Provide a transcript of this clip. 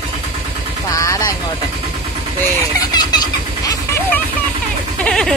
പാടാ ഇങ്ങോട്ട്.